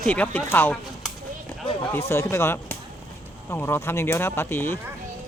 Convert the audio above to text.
ถีบครับติดเข่า ปาตีเสยขึ้นไปก่อนครับ ต้องรอทำอย่างเดียวนะครับปาตี